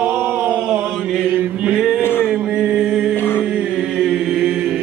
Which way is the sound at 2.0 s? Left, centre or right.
Left.